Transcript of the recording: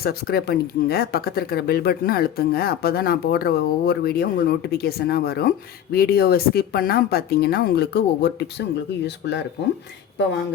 Subscribe பண்ணிக்கோங்க. பக்கத்தில் இருக்கிற பெல் பட்டனும் அழுத்துங்க. அப்போ தான் நான் போடுற ஒவ்வொரு வீடியோ உங்களுக்கு நோட்டிஃபிகேஷனாக வரும். வீடியோவை ஸ்கிப் பண்ணாமல் பார்த்தீங்கன்னா உங்களுக்கு ஒவ்வொரு டிப்ஸும் உங்களுக்கு யூஸ்ஃபுல்லாக இருக்கும். இப்போ வாங்க.